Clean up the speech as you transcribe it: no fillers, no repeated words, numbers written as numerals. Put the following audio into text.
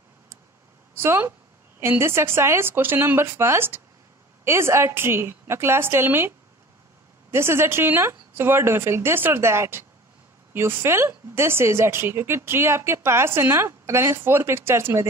So in this exercise, question number first is a tree. Now class, tell me, this is a tree na? So what do you fill, this or that? You fill this is a tree, क्योंकि tree आपके पास है ना। अगर इन 4 pictures में।